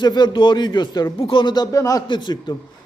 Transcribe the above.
Sefer doğruyu gösterir. Bu konuda ben haklı çıktım.